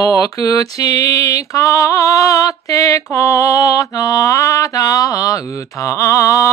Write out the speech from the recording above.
くちかってこのあだ歌。